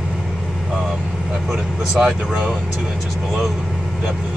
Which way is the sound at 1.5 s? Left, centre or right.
Centre.